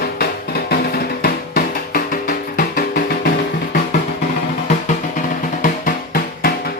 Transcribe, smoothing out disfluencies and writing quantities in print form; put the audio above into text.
(no speech)